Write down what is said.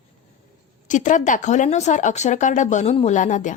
चित्रात दाखवल्यानुसार अक्षर कार्ड बनवून मुलांना द्या.